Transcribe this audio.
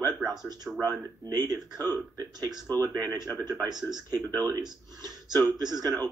Web browsers to run native code that takes full advantage of a device's capabilities. So this is going to open